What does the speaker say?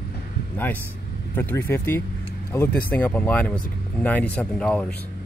Nice. For $350, I looked this thing up online. It was like 90 something dollars.